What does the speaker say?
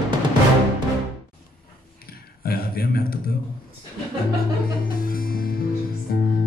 A ja wiem, jak to było.